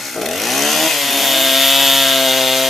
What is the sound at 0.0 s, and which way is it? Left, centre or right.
Chainsaw, centre.